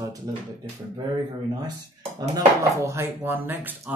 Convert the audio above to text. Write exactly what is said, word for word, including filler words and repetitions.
A little bit different. Very, very nice. Another love or hate one next.